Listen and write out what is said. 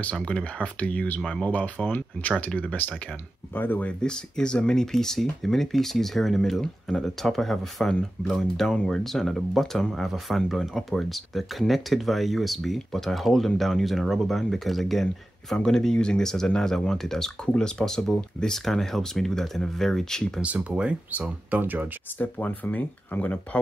So I'm going to have to use my mobile phone and try to do the best I can. By the way, this is a mini PC. The mini PC is here in the middle, and at the top I have a fan blowing downwards, and at the bottom I have a fan blowing upwards. They're connected via USB, but I hold them down using a rubber band because, again, if I'm going to be using this as a NAS, I want it as cool as possible. This kind of helps me do that in a very cheap and simple way, so don't judge. Step one for me, I'm going to power